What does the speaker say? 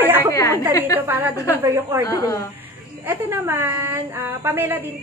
Kaya ako pumunta dito para deliver yung order niya. Ito naman, Pamela din.